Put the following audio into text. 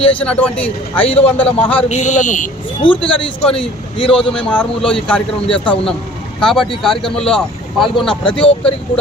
చేసినటువంటి 500 మహావీరులను స్ఫూర్తిగా తీసుకొని ఈరోజు మేము ఆర్మూర్లో ఈ కార్యక్రమం చేస్తూ ఉన్నాం. కాబట్టి ఈ కార్యక్రమంలో పాల్గొన్న ప్రతి ఒక్కరికి కూడా.